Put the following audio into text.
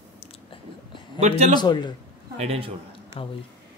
But चलो। Shoulder. Head and shoulder. हाँ वही।